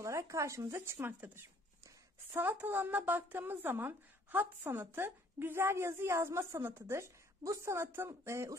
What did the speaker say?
Olarak karşımıza çıkmaktadır. Sanat alanına baktığımız zaman hat sanatı güzel yazı yazma sanatıdır. Bu sanatın